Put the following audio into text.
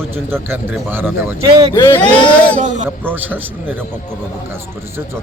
পর্যন্ত কেন্দ্রে পাহারা দেওয়ার জন্য প্রশাসন নিরপেক্ষভাবে কাজ করেছে।